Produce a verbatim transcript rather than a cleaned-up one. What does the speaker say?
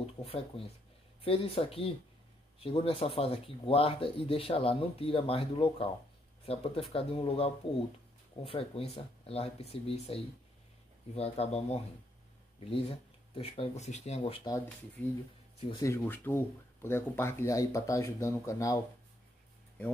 Com frequência. Fez isso aqui, chegou nessa fase aqui, guarda e deixa lá, não tira mais do local. Se a planta ficar de um lugar para o outro, com frequência ela vai perceber isso aí e vai acabar morrendo. Beleza? Então eu espero que vocês tenham gostado desse vídeo. Se vocês gostou, puder compartilhar aí para estar ajudando o canal.